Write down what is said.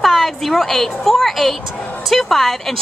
508-4825, and